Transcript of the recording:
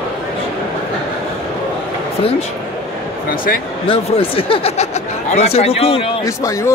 French? Francés? No, français. Français beaucoup. No. Espagnol.